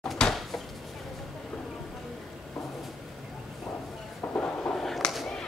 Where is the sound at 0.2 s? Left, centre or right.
Centre.